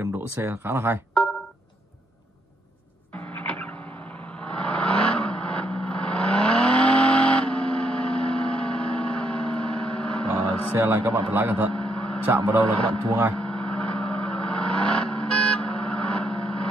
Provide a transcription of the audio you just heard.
Đỗ xe khá là hay. Và xe này các bạn phải lái cẩn thận, chạm vào đâu là các bạn thua ngay.